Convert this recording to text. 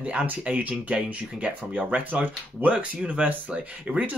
The anti-aging gains you can get from your retinoid works universally. It really doesn't